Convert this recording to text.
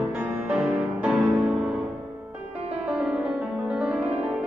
(no speech)